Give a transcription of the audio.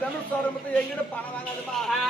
சொல்ற மட்டும் எங்கிட்ட பணம் வாங்காதுமா.